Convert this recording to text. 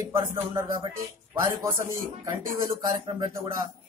పరిస్థితిలో ఉన్నారు కాబట్టి వారి కోసం ఈ కంటి వెలుగు కార్యక్రమం పెడితే కూడా.